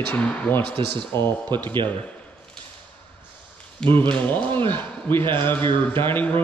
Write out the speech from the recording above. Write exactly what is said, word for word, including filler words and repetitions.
Kitchen once this is all put together. Moving along, we have your dining room.